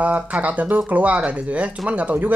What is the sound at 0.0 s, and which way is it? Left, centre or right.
Speech, right.